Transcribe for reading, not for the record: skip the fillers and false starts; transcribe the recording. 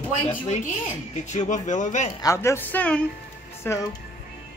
Blamed you again. Get you a Villa event out there soon. So.